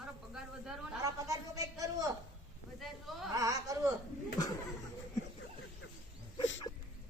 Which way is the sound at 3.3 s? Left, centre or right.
Centre.